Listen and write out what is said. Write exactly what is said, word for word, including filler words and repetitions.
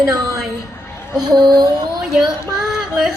หน่อย โอ้โห เยอะมากเลย